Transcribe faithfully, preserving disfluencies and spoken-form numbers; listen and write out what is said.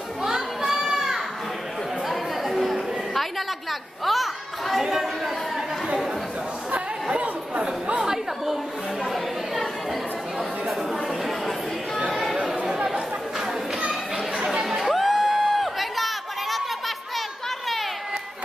Ay, nalaglag. Oh! Boom! Boom! Ay, na boom! Woo! Venga, por el otro pastel, corre!